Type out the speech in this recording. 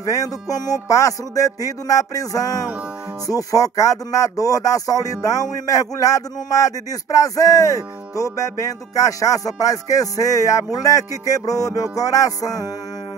Vivendo como um pássaro detido na prisão, sufocado na dor da solidão e mergulhado no mar de desprazer. Tô bebendo cachaça pra esquecer a mulher que quebrou meu coração.